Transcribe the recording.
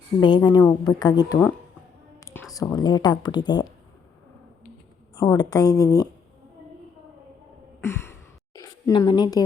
ಬೇಗನೆ ಹೋಗ್ಬೇಕಾಗಿತ್ತು. So late ಆಗಿಬಿಟ್ಟಿದೆ, ಹೊರಡ್ತಾ ಇದ್ದೀವಿ. ನಮ್ಮನೆ.